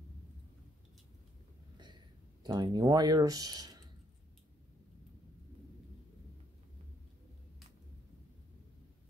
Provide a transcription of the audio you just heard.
Tiny wires.